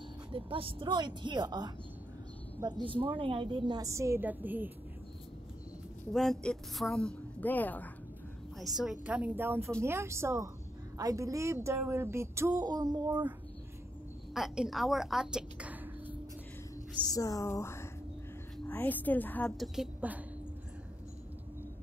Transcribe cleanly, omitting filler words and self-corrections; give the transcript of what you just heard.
They passed through it here, but this morning I did not see that he went it from there. I saw it coming down from here, so I believe there will be two or more in our attic. So I still have to keep.